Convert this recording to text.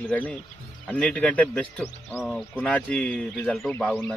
కానీ అన్నిటికంటే best కునాచి result బాగుందని.